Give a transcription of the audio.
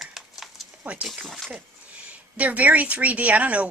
Oh, it did come off good. They're very 3D. I don't know.